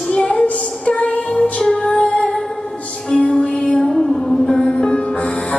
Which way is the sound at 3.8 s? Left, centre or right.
Centre.